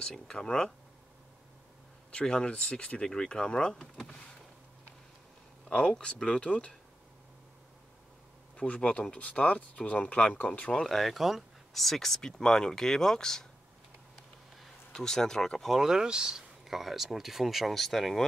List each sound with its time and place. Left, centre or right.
0.0 s speech: centre
2.0 s speech: centre
5.8 s speech: left
8.5 s speech: left
10.7 s speech: centre
14.6 s speech: centre
15.7 s speech: centre